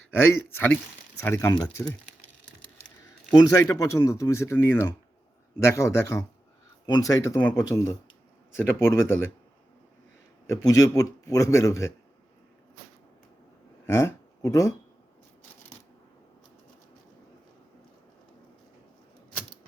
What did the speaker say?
এই শাড়ি শাড়ি কামড়াচ্ছে রে। কোন শাড়িটা পছন্দ তুমি সেটা নিয়ে নাও, দেখাও দেখাও কোন শাড়িটা তোমার পছন্দ, সেটা পরবে তাহলে। এ পুজোয় পরে বেরোবে। হ্যাঁ কুটো।